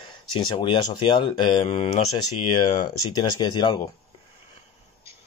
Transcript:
Sin seguridad social. No sé si tienes que decir algo.